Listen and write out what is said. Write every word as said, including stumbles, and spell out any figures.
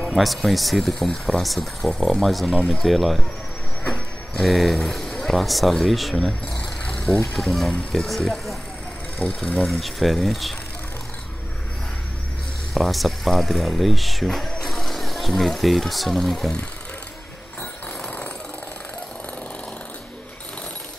Mais conhecido como Praça do Forró, mas o nome dela é Praça Aleixo, né? Outro nome, quer dizer, outro nome diferente. Praça Padre Aleixo de Medeiros, se eu não me engano.